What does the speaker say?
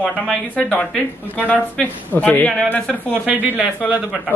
Bottom आएगी sir dotted उसको dots पे। और ये आने वाला है sir 4 sided lace वाला दुपट्टा।